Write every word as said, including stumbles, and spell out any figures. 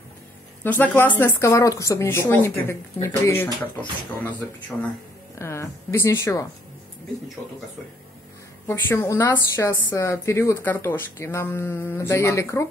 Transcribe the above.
Нужна классная сковородка, чтобы ничего не при... не при... Как обычно, картошечка у нас запеченная. А, без ничего. Без ничего, только соль. В общем, у нас сейчас период картошки. Нам надоели крупы.